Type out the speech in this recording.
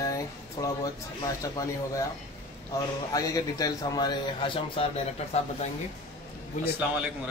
थोड़ा बहुत नाश्ता पानी हो गया और आगे के डिटेल्स हमारे हाशम साहब डायरेक्टर साहब बताएंगे। अस्सलाम वालेकुम।